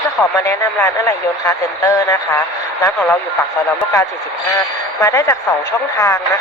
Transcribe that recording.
จะขอมาแนะนำร้านอะไหล่ยนต์คาร์เซ็นเตอร์นะคะ ร้านของเราอยู่ปากซอยลำลูกกา 45 มาได้จาก 2 ช่องทางนะ